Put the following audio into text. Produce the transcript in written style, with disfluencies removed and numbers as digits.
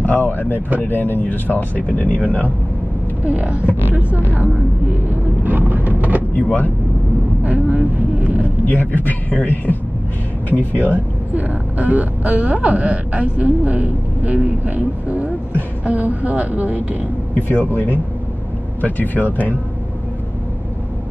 Oh, and they put it in and you just fell asleep and didn't even know? Yeah. Just I have my period. You what? I have my period. You have your period? Can you feel it? Yeah, I love it. I think they gave me painkillers. I don't feel it bleeding. You feel it bleeding? But do you feel the pain?